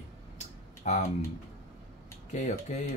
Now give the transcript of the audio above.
Ok.